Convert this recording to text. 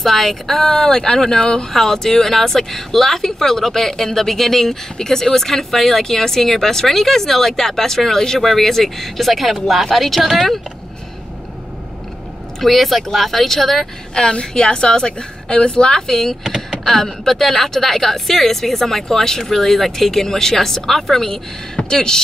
Like I don't know how I'll do, and I was like laughing for a little bit in the beginning because it was kind of funny, like, you know, seeing your best friend. You guys know, like, that best friend relationship where you guys like, just like kind of laugh at each other. Where you guys like laugh at each other. Yeah, so I was like, I was laughing, but then after that it got serious because I'm like, well, I should really like take in what she has to offer me. Dude,